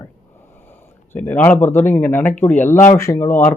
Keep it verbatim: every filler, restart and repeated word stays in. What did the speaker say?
So இந்த நாளை பொறுத்தவரைக்கும் நீங்கள் நினைக்கக்கூடிய எல்லா விஷயங்களும்.